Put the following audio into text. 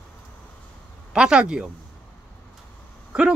바닥이 없는 그런.